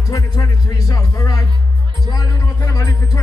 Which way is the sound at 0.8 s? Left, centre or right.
Left.